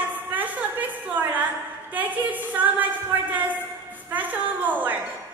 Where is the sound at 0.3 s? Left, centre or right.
Right.